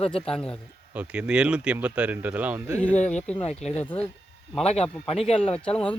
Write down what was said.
வச்சா தாங்காது. ஓகே. இந்த 786ன்றதெல்லாம் வந்து இது எப்பயுமே வைக்கல. இது வந்து மழை பனிக்காலில் வச்சாலும் வந்து.